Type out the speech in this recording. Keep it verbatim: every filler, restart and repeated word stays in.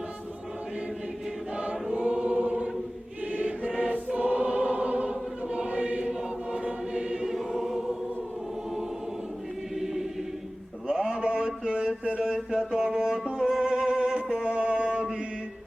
Слава Отцю і Сину і Святому Духові.